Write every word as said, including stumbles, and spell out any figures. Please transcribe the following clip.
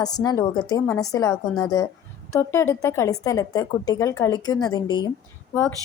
ലോകത്തെ മനസ്സിലാക്കുന്നത്. തൊട്ടടുത്ത കളിസ്ഥലത്ത് കുട്ടികൾ കളിക്കുന്നതിന്റെയും വർക്ക്.